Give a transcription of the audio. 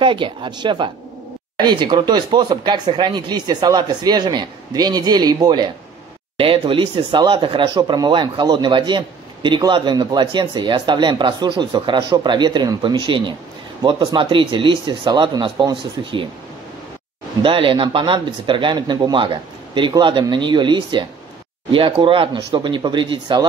Лайфхаки от шефа. Смотрите, крутой способ, как сохранить листья салата свежими 2 недели и более. Для этого листья салата хорошо промываем в холодной воде, перекладываем на полотенце и оставляем просушиваться в хорошо проветренном помещении. Вот посмотрите, листья салата у нас полностью сухие. Далее нам понадобится пергаментная бумага. Перекладываем на нее листья и аккуратно, чтобы не повредить салат,